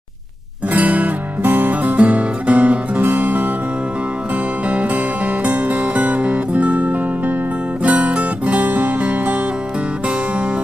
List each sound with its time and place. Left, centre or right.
0.7 s music: right
1.4 s music: right
4.6 s music: right